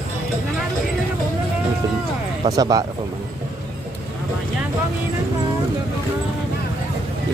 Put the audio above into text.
นี่เป็นปลาซาบะครับผม ย่างก็มีนะครับเลือกเลยครับ